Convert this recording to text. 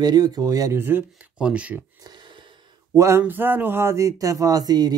Veriyor ki o yeryüzü konuşuyor. Ve emsalu hâzihi tefasiri.